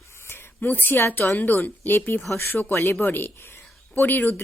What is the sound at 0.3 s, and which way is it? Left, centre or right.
A woman's voice, left.